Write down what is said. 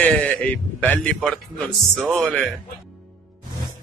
E i belli portano il sole.